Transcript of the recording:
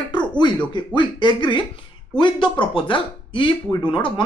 Will, okay, will agree with the proposal if we do not.